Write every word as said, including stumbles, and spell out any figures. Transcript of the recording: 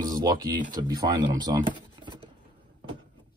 Is lucky to be finding them, son.